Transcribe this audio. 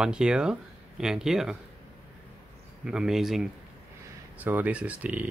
One here and here. Amazing. So this is the